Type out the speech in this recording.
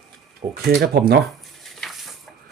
โอเคครับผมเนาะ